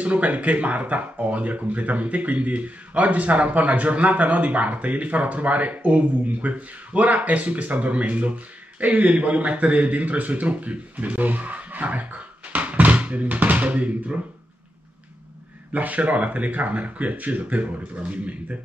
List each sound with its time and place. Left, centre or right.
0.0 s speech: right
15.7 s speech: right